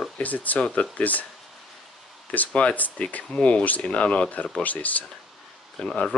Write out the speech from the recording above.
Is it so that this white stick moves in another position? When I